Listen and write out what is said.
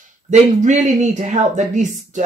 They really need to help that these